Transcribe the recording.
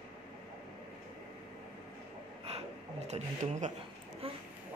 Detak jantung, Kak. Hah?